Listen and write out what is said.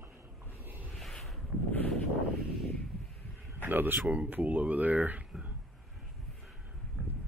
Another swimming pool over there.